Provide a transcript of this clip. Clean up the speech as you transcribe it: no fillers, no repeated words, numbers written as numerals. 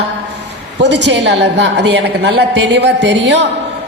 பொதுச் செயலாளர் தான். அது எனக்கு நல்லா தெளிவாக தெரியும்.